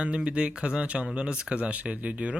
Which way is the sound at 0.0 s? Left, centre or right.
Right.